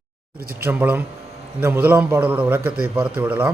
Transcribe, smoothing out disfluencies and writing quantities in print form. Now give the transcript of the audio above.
திருச்சிற்றம்பலம். இந்த முதலாம் பாடலோட விளக்கத்தை பார்த்து விடலாம்.